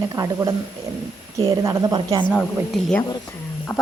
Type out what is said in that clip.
കാട് കൂടെ കയറി നടന്ന് പറിക്കാനൊന്നും അവൾക്ക് പറ്റില്ല. അപ്പോൾ.